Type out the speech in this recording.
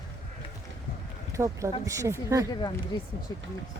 Topladı bir şey. Seviyede ben bir resim çekmek.